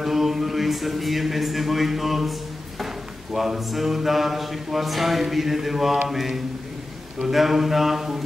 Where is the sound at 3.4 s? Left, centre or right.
Centre.